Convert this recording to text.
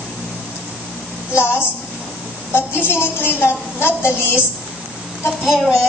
Last, but definitely not the least, the parents.